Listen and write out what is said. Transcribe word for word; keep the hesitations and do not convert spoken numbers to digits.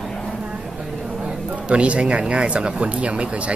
ตัวนี้ใช้งานง่ายสำหรับคนที่ยังไม่เคยใช้